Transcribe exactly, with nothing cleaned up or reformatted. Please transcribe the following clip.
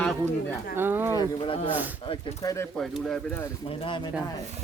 คุณอยู่เนี่ย อ๋อ เวลาจะเจ็บไข้ได้ป่วยดูแลไม่ได้เลย ไม่ได้ไม่ได้